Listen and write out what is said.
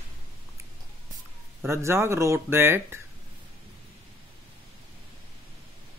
Razzaq wrote that.